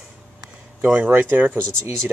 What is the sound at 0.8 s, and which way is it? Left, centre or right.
Speech, right.